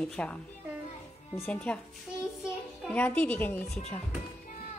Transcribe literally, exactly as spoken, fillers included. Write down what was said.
你跳，嗯，你先跳，你让弟弟跟你一起跳。